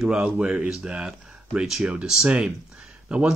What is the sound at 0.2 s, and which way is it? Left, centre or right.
Speech, right.